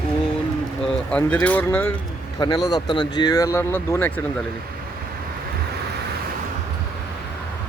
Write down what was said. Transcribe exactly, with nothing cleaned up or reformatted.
ओल अंधेरीवरनं ठाण्याला जाताना जे एल आरला दोन ॲक्सिडेंट झालेले.